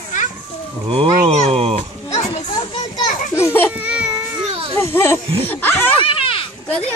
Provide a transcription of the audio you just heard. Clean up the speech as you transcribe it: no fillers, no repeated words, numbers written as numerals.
Oh. Go, go, go.